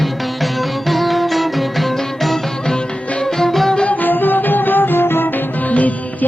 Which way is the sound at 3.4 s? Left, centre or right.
Centre.